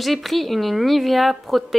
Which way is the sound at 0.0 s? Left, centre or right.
Centre.